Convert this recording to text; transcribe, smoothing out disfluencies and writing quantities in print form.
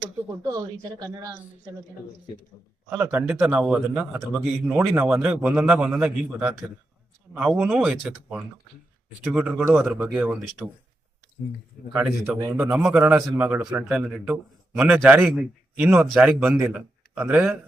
ಕೊಟ್ಟು ಕೊಟ್ಟು ಅವ್ರು ಈ ತರ ಕನ್ನಡ ಮಾತಾಡೋ ಥರ. ಅಲ್ಲ, ಖಂಡಿತ ನಾವು ಅದನ್ನ ಅದ್ರ ಬಗ್ಗೆ ಈಗ ನೋಡಿ, ನಾವು ಅಂದ್ರೆ ಒಂದೊಂದಾಗಿ ಒಂದೊಂದಾಗಿ ಈಗ ಗೊತ್ತಾಗ್ತಿದೆ. ನಾವೂ ಎಚ್ಚೆತ್ತುಕೊಂಡು, ಡಿಸ್ಟ್ರಿಬ್ಯೂಟರ್ಗಳು ಅದ್ರ ಬಗ್ಗೆ ಒಂದಿಷ್ಟು ಕಾಳಜಿ ತಗೊಂಡು, ನಮ್ಮ ಕನ್ನಡ ಸಿನಿಮಾಗಳು ಫ್ರಂಟ್ ಲೈನ್ ಇಟ್ಟು, ಮೊನ್ನೆ ಜಾರಿ, ಇನ್ನೂ ಅದು ಜಾರಿಗೆ ಬಂದಿಲ್ಲ ಅಂದ್ರೆ.